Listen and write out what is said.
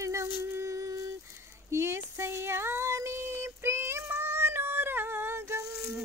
యేసయ్యా నీ ప్రేమానురాగం.